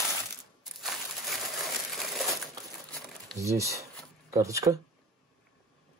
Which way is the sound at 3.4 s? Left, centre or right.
Centre.